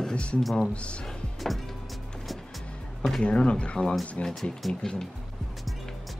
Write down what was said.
This involves... Okay, I don't know how long it's gonna take me because I'm...